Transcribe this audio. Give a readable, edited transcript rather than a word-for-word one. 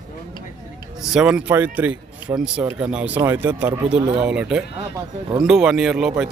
753. Friends, ఎవరికైనా అవసరం అయితే తరుపుదుళ్ళు కావాలంటే రెండు 1 ఇయర్ లోపు అయితే.